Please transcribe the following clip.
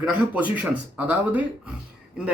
கிரக பொசிஷன்ஸ், அதாவது இந்த